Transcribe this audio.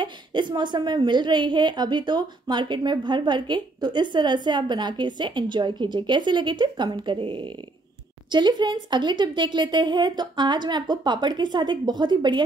इस मौसम में मिल रही है अभी तो मार्केट में भर भर के, तो इस तरह से आप बना के इसे एंजॉय कीजिए। कैसी लगी टिप कमेंट करें। चलिए फ्रेंड्स अगले टिप देख लेते हैं। तो आज मैं आपको पापड़ के साथ एक बहुत ही बढ़िया